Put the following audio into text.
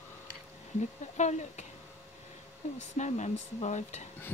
Look at that. Oh look, little snowman survived.